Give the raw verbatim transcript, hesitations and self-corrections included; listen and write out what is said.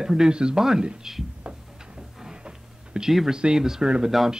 Produces bondage. But you've received the spirit of adoption.